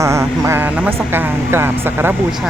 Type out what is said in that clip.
มานมัสการกราบสักการะบูชา